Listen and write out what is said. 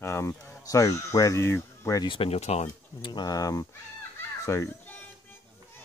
So where do you spend your time? So.